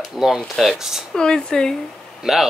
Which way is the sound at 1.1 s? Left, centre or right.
Centre.